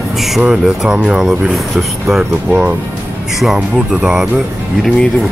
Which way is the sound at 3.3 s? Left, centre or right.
Centre.